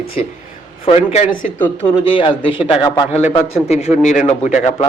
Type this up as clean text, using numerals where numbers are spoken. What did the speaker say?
দিচ্ছি। ফরেন কারেন্সির তথ্য অনুযায়ী আজ দেশে টাকা পাঠালে পাচ্ছেন 399 টাকা প্লাস।